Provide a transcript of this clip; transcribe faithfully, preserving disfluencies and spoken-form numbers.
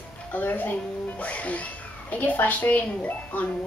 Other things, like, I get frustrated on.